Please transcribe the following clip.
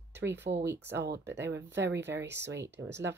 3-4 weeks old, but they were very, very sweet. It was lovely.